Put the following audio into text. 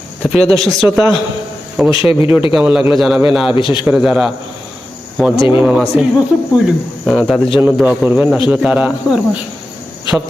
তো প্রিয় দর্শক শ্রোতা, অবশ্যই ভিডিওটি কেমন লাগলো জানাবেন। আর বিশেষ করে যারা মজ্জেম ইমাম আছে 30 বছর পইল তাদের জন্য দোয়া করবেন। আসলে তারা 4 মাস। সব।